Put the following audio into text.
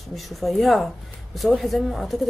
مش رفيعة، بس هو الحزام أعتقد.